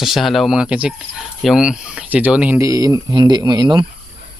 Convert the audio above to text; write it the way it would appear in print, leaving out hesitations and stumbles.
Siya daw mga kinsik. Yung si Johnny hindi umiinom.